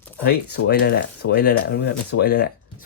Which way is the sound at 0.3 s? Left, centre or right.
Left.